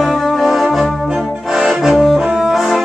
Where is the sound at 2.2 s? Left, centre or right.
Centre.